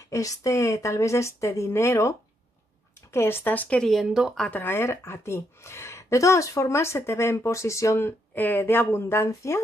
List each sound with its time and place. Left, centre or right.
0.1 s a woman's voice: left; by 3.8 s centre
3.8 s speech: centre
4.5 s a woman's voice: left
8.4 s a woman's voice: left